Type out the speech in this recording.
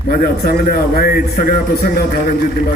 माझ्या चांगल्या वाईट सगळ्या प्रसंगात हा रणजित.